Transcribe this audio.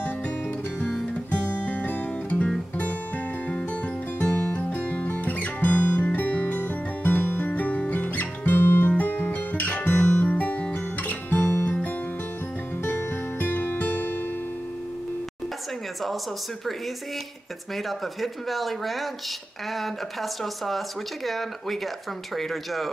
Dressing is also super easy. It's made up of Hidden Valley Ranch and a pesto sauce, which again, we get from Trader Joe's.